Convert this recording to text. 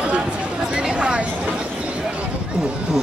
It's really hard.